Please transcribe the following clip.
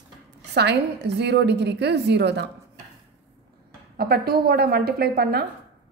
Sign 0 டிகிரிக்கு 0 தான். அப்போ 2வோட மல்டிப்ளை பண்ணால்